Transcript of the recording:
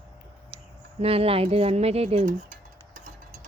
นานหลายเดือนไม่ได้ดื่ม